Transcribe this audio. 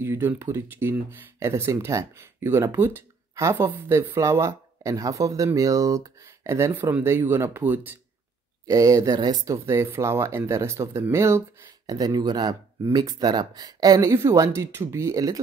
You don't put it in at the same time. You're going to put half of the flour and half of the milk, and then from there you're going to put the rest of the flour and the rest of the milk, and then you're going to mix that up. And if you want it to be a little